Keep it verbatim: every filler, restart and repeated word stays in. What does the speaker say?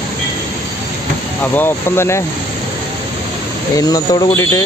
അപ്പോൾ ഒപ്പം തന്നെ ഇന്നത്തോട് കൂടിയിട്ട്.